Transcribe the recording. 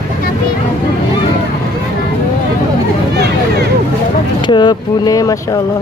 Debune Masya Allah.